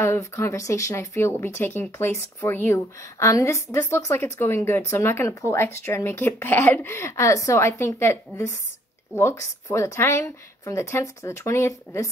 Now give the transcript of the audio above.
Of conversation I feel will be taking place for you. This looks like it's going good, so I'm not going to pull extra and make it bad. So I think that this looks, for the time from the 10th to the 20th, this